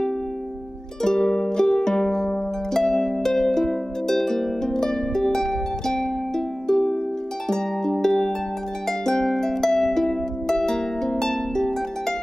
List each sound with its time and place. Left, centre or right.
1.0 s music: centre
8.8 s harp: centre